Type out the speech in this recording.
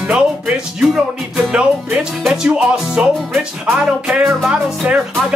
No, bitch, you don't need to know, bitch, that you are so rich. I don't care, I don't stare. I